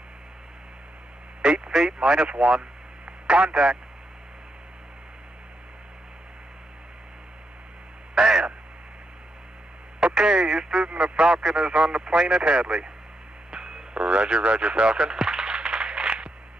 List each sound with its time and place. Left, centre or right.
1.4 s a sound: right
1.8 s a man's voice: right
8.1 s a sound: right
10.0 s radio: right
10.9 s radio: right
11.1 s radio: right
12.4 s a man's voice: right
13.5 s a sound: right
14.1 s radio: right